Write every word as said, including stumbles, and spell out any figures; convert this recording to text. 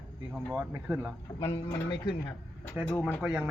ดีความร้อนไม่ขึ้นเหรอ มันมันไม่ขึ้นครับ แต่ดูมันก็ยัง